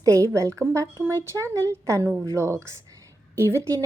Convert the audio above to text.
Welcome back to my channel Tanu vlogs. ಇವತ್ತಿನ